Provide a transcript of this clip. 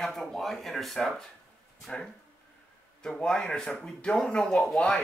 Have the y-intercept, okay? The y-intercept, we don't know what y